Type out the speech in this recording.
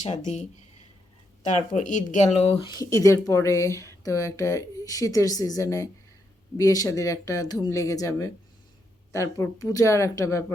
শাদি, তারপর ঈদ গেল, ঈদের পরে তো একটা শীতের সিজনে বিয়ে শাদির একটা ধুম লেগে যাবে, তারপর পূজার একটা ব্যাপার।